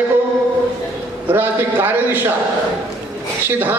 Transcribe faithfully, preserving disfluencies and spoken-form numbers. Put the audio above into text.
राजनीतिक कार्यदिशा, सिद्धान्त।